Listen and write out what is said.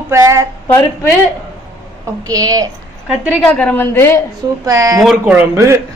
Super. பருப்பு. Okay. கத்திரிக்காய் கரமந்து. Super. மோர் குழம்பு.